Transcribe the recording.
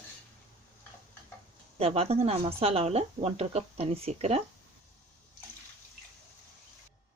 இந்த வதங்கின மசாலாவில் 1.5 கப் தண்ணி சேர்க்குறேன்.